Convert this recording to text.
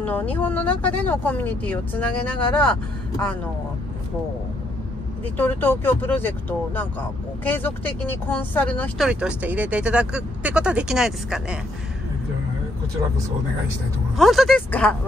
日本の中でのコミュニティをつなげながら、こうリトル東京プロジェクトをなんかこう継続的にコンサルの一人として入れていただくってことはできないですかね。じゃあ、こちらこそお願いしたいと思います。本当ですか？